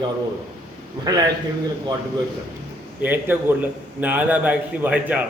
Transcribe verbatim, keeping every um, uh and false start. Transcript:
കാണുള്ളൂ. മലയാള സിനിമയിലെ കോൺട്രിബ്യൂഷൻ ഏറ്റവും കൂടുതൽ നാനാ മാക്സി വായിച്ച ആളാണ്.